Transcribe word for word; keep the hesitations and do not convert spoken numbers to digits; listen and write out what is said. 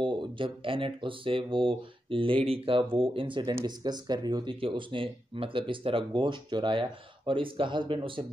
जब एनेट उससे वो लेडी का वो इंसिडेंट डिस्कस कर रही होती कि उसने मतलब इस तरह गोश्त चुराया और इसका हस्बैंड उसे।